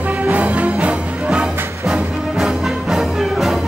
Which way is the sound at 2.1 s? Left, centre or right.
Centre.